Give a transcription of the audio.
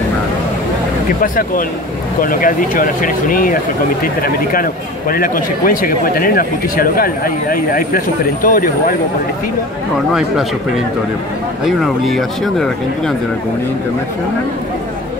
¿Qué pasa con lo que ha dicho Naciones Unidas, el Comité Interamericano? ¿Cuál es la consecuencia que puede tener en la justicia local? ¿Hay plazos perentorios o algo por el estilo? No, no hay plazos perentorios. Hay una obligación de la Argentina ante la comunidad internacional.